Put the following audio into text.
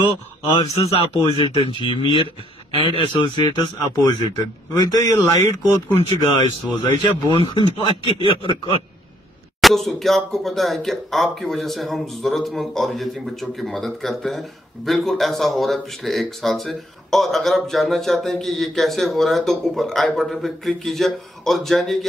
Offices opposite چھُ یہِ، Mir and associates opposite. ؤنۍتو، یہِ لایٹ کوٚت کُن چھِ گاش سوزان؟ یہِ چھا بۄن کُن دِوان کِنہٕ ہیوٚر کُن؟ दोस्तों, क्या आपको पता है कि आपकी वजह से हम जरूरतमंद और यतीम बच्चों की मदद करते हैं? बिल्कुल ऐसा हो रहा है पिछले एक साल से। और अगर आप जानना चाहते हैं कि ये कैसे हो रहा है, तो ऊपर आई बटन पर क्लिक कीजिए और जानिए कि।